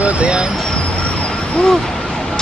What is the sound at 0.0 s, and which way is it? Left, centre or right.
Vehicle, right.